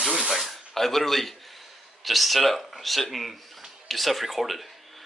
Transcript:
Do anything. I literally just sit and get stuff recorded.